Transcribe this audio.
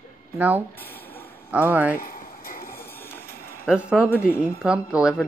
No? Alright. That's probably the ink pump delivered.